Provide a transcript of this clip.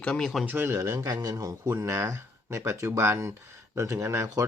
ก็มีคนช่วยเหลือเรื่องการเงินของคุณนะ ในปัจจุบันรวมถึงอนาคต